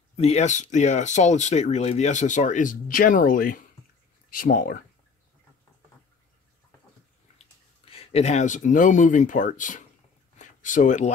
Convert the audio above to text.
The solid state relay, the SSR, is generally smaller. It has no moving parts, so it